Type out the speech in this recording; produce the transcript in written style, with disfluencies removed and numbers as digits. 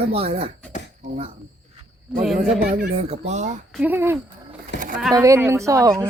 สบายนะห้องน้ำ พอจะสบายมันเดินกับป้า ตะเวนมันส่อง